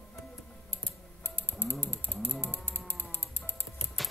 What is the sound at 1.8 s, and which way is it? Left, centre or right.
Mechanisms, left.